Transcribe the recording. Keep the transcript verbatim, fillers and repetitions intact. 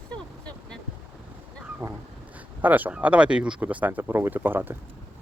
Все, все, не. Ага. Хорошо. А давайте игрушку достаньте, попробуйте пограти.